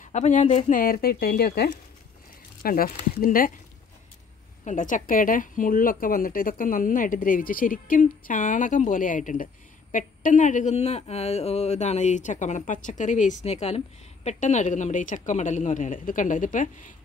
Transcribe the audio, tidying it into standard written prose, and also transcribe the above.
അപ്പോൾ ഞാൻ ദേ നേരത്തെ ഇട്ടതിന്റെയൊക്കെ കണ്ടോ, ഇതിന്റെ കണ്ടോ ചക്കയുടെ മുള്ളൊക്കെ വന്നിട്ട് ഇതൊക്കെ നന്നായിട്ട് ദ്രവിച്ച് ശരിക്കും ചാണകം പോലെ ആയിട്ടുണ്ട്. പെട്ടെന്ന് അഴുകുന്ന ഇതാണ് ഈ ചക്കമടൽ. പച്ചക്കറി വേസ്റ്റിനേക്കാളും പെട്ടെന്ന് അഴുകും നമ്മുടെ ഈ ചക്കമടൽ എന്ന് പറഞ്ഞാൽ. ഇത് കണ്ടോ, ഇതിപ്പോൾ